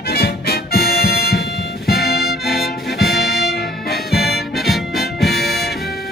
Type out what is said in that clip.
(no speech)